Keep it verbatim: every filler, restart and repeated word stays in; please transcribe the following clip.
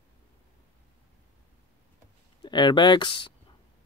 Airbags.